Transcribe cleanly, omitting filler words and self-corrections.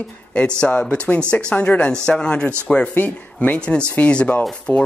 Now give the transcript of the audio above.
It's between 600 and 700 square feet. Maintenance fee is about